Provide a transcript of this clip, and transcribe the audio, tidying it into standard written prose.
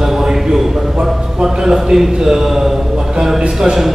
I worried you. But what kind of things, what kind of discussion